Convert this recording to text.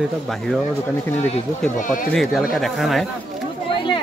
বাহিৰৰ দোকানীখিনি দেখিছোঁ, সেই ভকতখিনি এতিয়ালৈকে দেখা নাই।